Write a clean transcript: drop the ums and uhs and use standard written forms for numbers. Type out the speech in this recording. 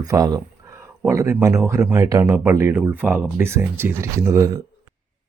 ഉൾഭാഗം വളരെ മനോഹരമായിട്ടാണ് പള്ളിയുടെ ഉൾഭാഗം ഡിസൈൻ ചെയ്തിരിക്കുന്നത്.